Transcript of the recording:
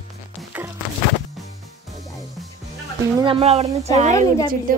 പിന്നെ നമ്മൾ അവിടെ നിന്ന് ചായ കുടിച്ചിട്ട്.